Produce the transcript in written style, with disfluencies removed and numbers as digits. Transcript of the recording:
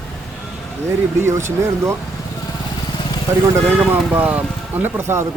ஏறி இப்படி யோசிச்சுட்டே இருந்தோம். தரிகொண்ட வேங்கமாம்பா அன்னப்பிரசாத.